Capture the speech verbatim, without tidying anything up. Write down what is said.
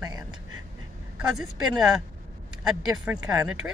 'Cause it's been a, a different kind of trip.